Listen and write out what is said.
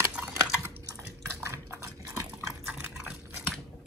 (no speech)